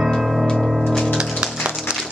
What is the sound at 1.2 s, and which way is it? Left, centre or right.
Music, right.